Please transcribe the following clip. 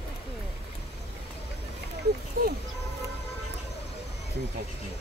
Can you touch me?